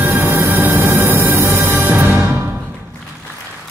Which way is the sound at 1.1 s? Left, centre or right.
Right.